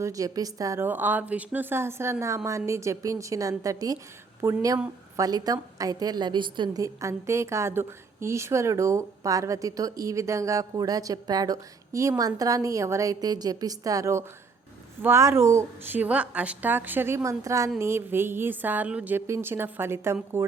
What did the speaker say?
జపిస్తారో ఆ విష్ణు సహస్రనామాన్ని జపించినంతటి పుణ్యం ఫలితం అయితే లభిస్తుంది. అంతేకాదు, ఈశ్వరుడు పార్వతితో ఈ విధంగా కూడా చెప్పాడు. ఈ మంత్రాన్ని ఎవరైతే జపిస్తారో వారు శివ అష్టాక్షరి మంత్రాన్ని 1000 సార్లు జపించిన ఫలితం కూడా.